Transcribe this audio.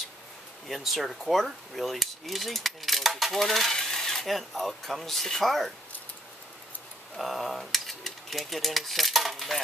You insert a quarter, really easy, in goes the quarter, and out comes the card. It can't get any simpler than that.